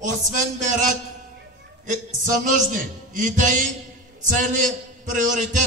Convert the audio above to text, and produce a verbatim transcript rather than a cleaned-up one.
Освен мерак, са нужни идеи, цели, приоритети.